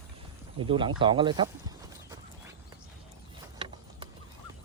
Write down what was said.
ไปดูหลังสองกันเลยครับ